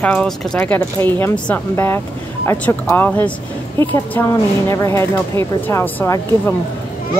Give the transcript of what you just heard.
Towels because I got to pay him something back. I took all his, he kept telling me he never had no paper towels, so I give him.